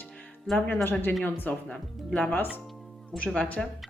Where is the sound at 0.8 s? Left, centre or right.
Left.